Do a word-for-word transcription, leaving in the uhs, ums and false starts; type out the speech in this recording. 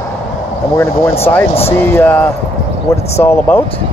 And we're gonna go inside and see uh, what it's all about.